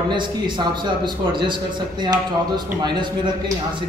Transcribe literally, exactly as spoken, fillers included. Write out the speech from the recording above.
के हिसाब से आप इसको एडजस्ट कर सकते हैं। आप चाहो तो इसको माइनस में रख के यहाँ से।